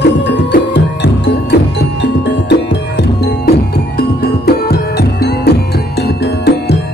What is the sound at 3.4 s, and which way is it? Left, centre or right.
Music, left.